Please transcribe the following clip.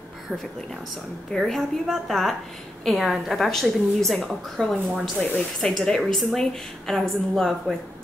perfectly now, so I'm very happy about that. And I've actually been using a curling wand lately because I did it recently and I was in love with